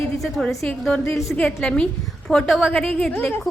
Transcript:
दीदीचं थोडेसे एक दोन रील्स घेतल्या मी, फोटो वगैरे घेतले खूप.